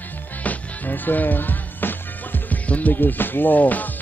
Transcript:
You know what I'm saying? Them niggas is lost.